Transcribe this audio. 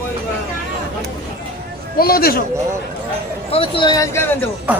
বন্ধ করে দিয়েছো। তাহলে চলে দেবো।